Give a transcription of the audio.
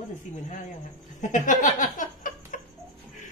ถึง45,000ยังฮะ